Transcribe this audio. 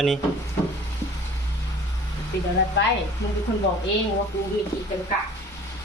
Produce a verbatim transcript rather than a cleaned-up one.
นี่ ปิดอะไรไป มึงเป็นคนบอกเองว่ากูมีขีดจำกัด